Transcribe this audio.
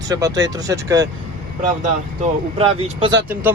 Trzeba tutaj troszeczkę, prawda, to uprawić. Poza tym to